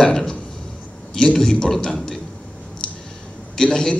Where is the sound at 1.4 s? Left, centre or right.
Centre.